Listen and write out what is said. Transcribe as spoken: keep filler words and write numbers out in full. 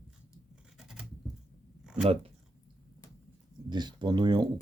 Nad dysponują.